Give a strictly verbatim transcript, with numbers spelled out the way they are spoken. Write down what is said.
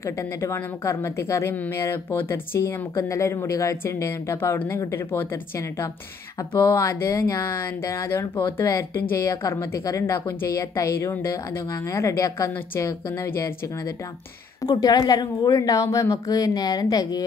എന്നിട്ട് വേണം നമുക്ക് കർമ്മത്തിക്കറിയും പോത്തിറച്ചി. നമുക്ക് ഇന്നലെ ഒരു മുടി കളിച്ചിട്ടുണ്ടായിരുന്നു കേട്ടോ. അപ്പോൾ അവിടുന്ന് കിട്ടിയൊരു പോത്തിറച്ചിയാണ് കേട്ടോ. അപ്പോൾ അത് ഞാൻ എന്താ അതുകൊണ്ട് പോത്ത് വരട്ടും ചെയ്യുക, കർമ്മത്തിക്കറി ഉണ്ടാക്കുകയും ചെയ്യുക, തൈരും ഉണ്ട്. അത് അങ്ങനെ റെഡിയാക്കാമെന്ന് ഉച്ചയ്ക്കെന്ന് വിചാരിച്ചിരിക്കണത് കേട്ടോ. കുട്ടികളെല്ലാവരും കൂടി ഉണ്ടാകുമ്പോൾ നമുക്ക് നേരം തികയും.